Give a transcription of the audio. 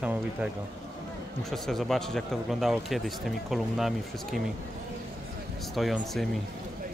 Niesamowitego. Muszę sobie zobaczyć, jak to wyglądało kiedyś z tymi kolumnami wszystkimi stojącymi.